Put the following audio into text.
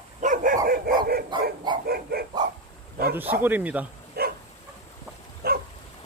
아주 시골입니다.